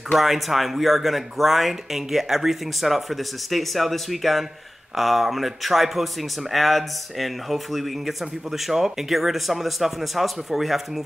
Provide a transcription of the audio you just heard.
Grind time. We are gonna grind and get everything set up for this estate sale this weekend. I'm gonna try posting some ads and hopefully we can get some people to show up and get rid of some of the stuff in this house before we have to move.